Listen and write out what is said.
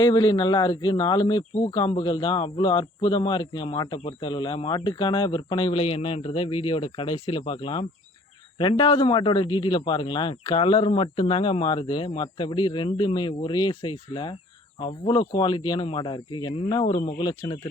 இடைவெளி நல்லா இருக்குது. நாலுமே பூ காம்புகள் தான். அவ்வளோ அற்புதமாக இருக்குங்க மாட்டை பொறுத்தளவில். மாட்டுக்கான விற்பனை விலை என்னன்றதை வீடியோட கடைசியில் பார்க்கலாம். ரெண்டாவது மாட்டோட டீட்டெயிலை பாருங்களேன். கலர் மட்டும்தாங்க மாறுது, மற்றபடி ரெண்டுமே ஒரே சைஸில் அவ்வளோ குவாலிட்டியான மாடாக இருக்குது. என்ன ஒரு முகலட்சணத்தில்.